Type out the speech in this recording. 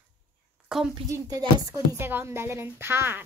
Compiti in tedesco di seconda elementare.